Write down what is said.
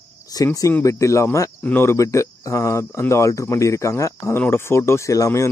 Sensing bed இல்லாமல் இன்னொரு bed அந்த ஆல்ட்ரு பண்ணியிருக்காங்க. அதனோட ஃபோட்டோஸ் எல்லாமே.